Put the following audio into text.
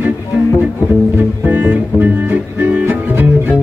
(no speech)